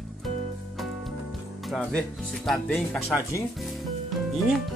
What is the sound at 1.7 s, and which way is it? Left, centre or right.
Speech, centre.